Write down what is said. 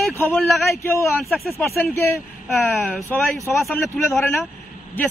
খবর লাগায়, কেউ আনসাকসেস পার্সনকে সবাই সবার সামনে তুলে ধরে না। যে।